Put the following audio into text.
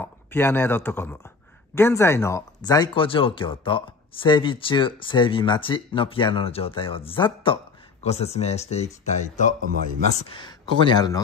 ピアノ屋 .com 現在の在庫状況と整備中、整備待ちのピアノの状態をざっとご説明していきたいと思います。ここにあるの